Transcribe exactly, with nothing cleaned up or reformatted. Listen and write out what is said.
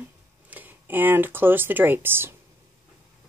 And close the drapes.